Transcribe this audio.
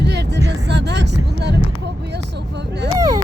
Nerede Xanax, bunları bir komaya sokmam lazım.